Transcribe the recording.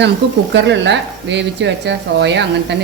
നമുക്ക് കുക്കറിലുള്ള വേവിച്ച് വെച്ച സോയ അങ്ങനെ തന്നെ.